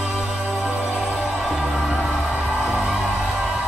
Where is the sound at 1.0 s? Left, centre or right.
Centre.